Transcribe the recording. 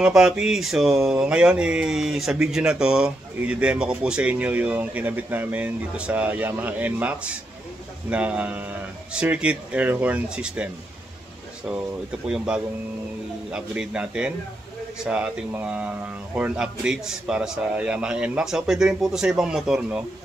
Mga papi, so ngayon sa video na to, i-demo ko po sa inyo yung kinabit namin dito sa Yamaha NMAX na circuit air horn system. So ito po yung bagong upgrade natin sa ating mga horn upgrades para sa Yamaha NMAX. So pwede rin po ito sa ibang motor, no?